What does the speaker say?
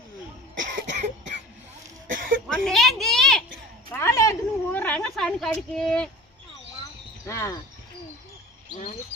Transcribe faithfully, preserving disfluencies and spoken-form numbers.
మొన్న ఏంది రాలేదు నువ్వు రంగసాని కాడికి? ఆ. ఆ.